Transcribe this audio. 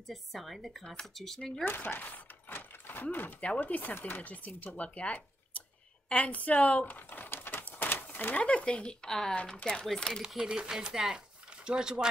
To sign the Constitution in your class. That would be something interesting to look at. And so another thing that was indicated is that George